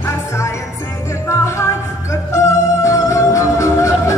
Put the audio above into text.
I sigh and say goodbye, goodbye.